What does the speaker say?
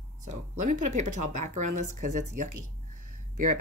So let me put a paper towel back around this because it's yucky. Be right back.